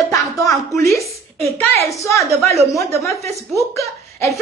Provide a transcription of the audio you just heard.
Pardon en coulisses. Et quand elle sort devant le monde, devant Facebook, elle fait